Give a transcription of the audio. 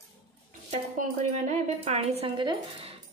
ତାକୁ କ'ଣ କରିବା ନା, ଏବେ ପାଣି ସାଙ୍ଗରେ।